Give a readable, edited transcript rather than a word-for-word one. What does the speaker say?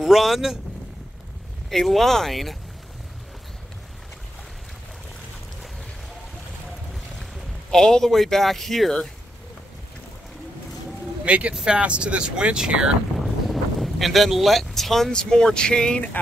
Run a line all the way back here, make it fast to this winch here, and then let tons more chain